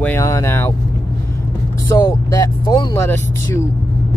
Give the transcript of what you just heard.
Way on out. So that phone led us to